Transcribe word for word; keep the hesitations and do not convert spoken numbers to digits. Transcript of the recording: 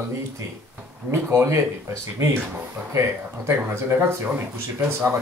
Liti mi coglie il pessimismo, perché appartengo a una generazione in cui si pensava.